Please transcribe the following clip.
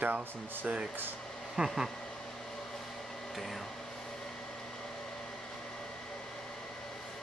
2006. Damn.